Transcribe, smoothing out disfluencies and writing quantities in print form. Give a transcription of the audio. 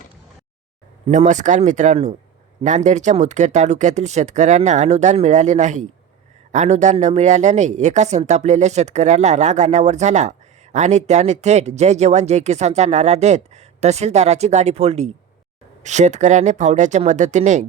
नमस्कार मित्रांनो, नांदेडच्या मुदखेड तालुक्यातील शेतकऱ्यांना अनुदान मिळाले नाही. अनुदान न मिळाल्याने एका संतापलेल्या शेतकऱ्याला राग अनावर झाला आणि त्याने थेट जय जवान जय किसानचा नारा देत तहसीलदाराची गाडी फोडली. शेतकऱ्याने फावड्याच्या मदतीने.